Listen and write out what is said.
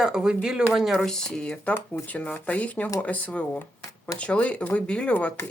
Вибілювання Росії та Путіна та їхнього СВО. Почали вибілювати.